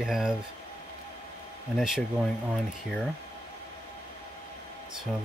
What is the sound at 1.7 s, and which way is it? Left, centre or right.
Speech, centre.